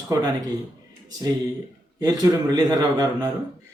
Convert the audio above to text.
పంచుకోవడానికి శ్రీ ఏల్చూరి మురళీధర్రావు గారు ఉన్నారు.